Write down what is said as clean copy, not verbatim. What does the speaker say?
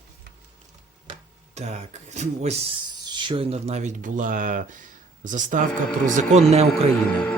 Так, ось щойно навіть була заставка про закон не України.